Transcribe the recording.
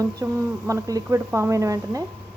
కొంచెం మనకు liquid form అయిన వెంటనే.